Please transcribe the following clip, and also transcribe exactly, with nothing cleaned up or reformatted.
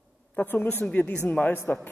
Dazu müssen wir diesen Meister